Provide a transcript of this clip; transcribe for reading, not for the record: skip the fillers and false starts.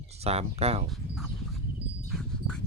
39